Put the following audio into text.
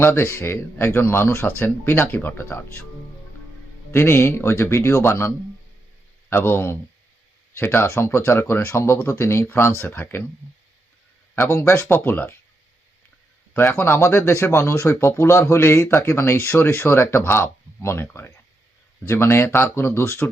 বাংলাদেশে একজন মানুষ আছেন পিনাকি ভট্টাচার্য। তিনি ওই যে ভিডিও বানান এবং সেটা সম্প্রচার করেন, সম্ভবত তিনি ফ্রান্সে থাকেন এবং বেশ পপুলার। তো এখন আমাদের দেশের মানুষ ওই পপুলার হলেই তাকে মানে ঈশ্বর ঈশ্বর একটা ভাব মনে করে, যে মানে তার কোনো দুষ্ট।